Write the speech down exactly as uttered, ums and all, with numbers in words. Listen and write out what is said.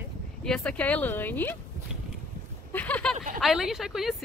E essa aqui é a Elaine. A Elaine já é conhecida.